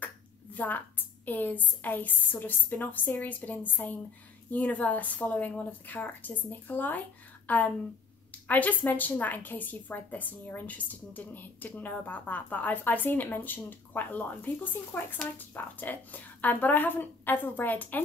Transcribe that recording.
That is a sort of spin-off series, but in the same universe, following one of the characters, Nicholai. I just mentioned that in case you've read this and you're interested and didn't know about that, but I've seen it mentioned quite a lot and people seem quite excited about it. But I haven't ever read